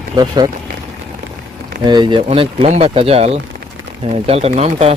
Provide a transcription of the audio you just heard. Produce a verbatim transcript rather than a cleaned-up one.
দর্শক, এই যে অনেক লম্বা একটা জাল, হ্যাঁ, জালটার নামটা।